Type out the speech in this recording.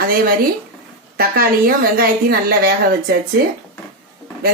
அதே மாதிரி தக்காளியும் வெங்காயத்தையும் நல்லா வேக வச்சாச்சு.